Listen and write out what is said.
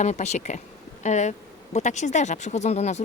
Pasiekę. Bo tak się zdarza, przychodzą do nas.